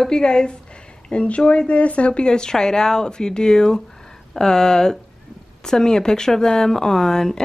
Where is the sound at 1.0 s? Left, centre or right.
Left.